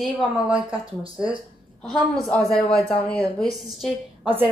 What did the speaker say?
Amma like atmırsınız. Hamımız Azərbaycanlıyıq. Bilirsiniz ki,